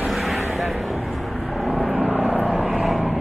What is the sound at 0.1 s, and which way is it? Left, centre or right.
Vehicle, centre.